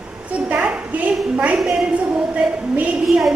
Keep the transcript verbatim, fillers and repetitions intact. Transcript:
So that gave my parents a hope that maybe I